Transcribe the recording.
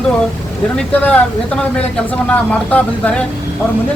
ದಿನನಿತ್ಯದ ವೇತನದ ಮೇಲೆ ಕೆಲಸವನ್ನ ಮಾಡ್ತಾ ಬಂದಿದ್ದಾರೆ. ಅವರು ಮುಂದಿನ.